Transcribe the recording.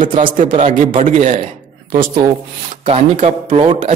रास्ते पर आगे बढ़ गया है। दोस्तों, कहानी का प्लॉट।